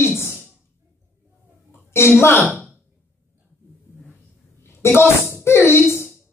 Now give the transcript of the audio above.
In man. Because spirit.